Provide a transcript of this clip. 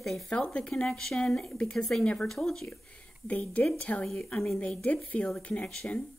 They felt the connection because they never told you. They did tell you, I mean, they did feel the connection.